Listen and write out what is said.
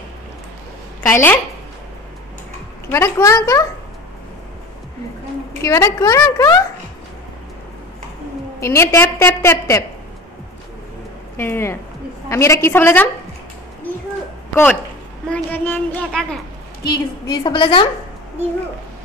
কাইলে কিবা এটা কোৱা আকৌ, কিবা এটা কোৱা আকৌ। এনেই tap tap tap tap. আমি এতিয়া কি চাবলৈ যাম? ক'ত? কি চাবলৈ যাম? বিহু।